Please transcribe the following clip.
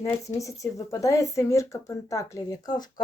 Кінець місяців випадає семірка пентаклів, яка